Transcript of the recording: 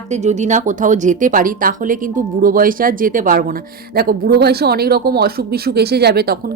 যদি না কোথাও যেতে পারি তাহলে কিন্তু বুড়ো বয়সে আর যেতে পারবো না। দেখো বুড়ো বয়সে অনেক রকম অসুখ বিসুখ এসে যাবে, তখন।